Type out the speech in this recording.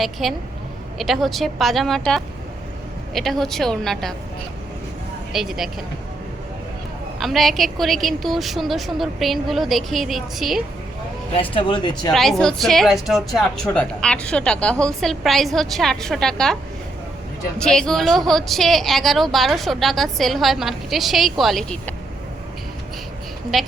দেখেন, এটা হচ্ছে পাজামাটা, এটা হচ্ছে ওড়নাটা। এই যে দেখেন, আমরা এক এক করে কিন্তু সুন্দর সুন্দর প্রিন্টগুলো দেখিয়ে দিচ্ছি। প্রাইসটা বলে দিচ্ছি। প্রাইস হচ্ছে? প্রাইসটা হচ্ছে 800 টাকা। 800 টাকা, হোলসেল প্রাইস হচ্ছে 800 টাকা। যেগুলো হচ্ছে 1100-1200 টাকা সেল হয় মার্কেটে, সেই কোয়ালিটিটা। দেখেন।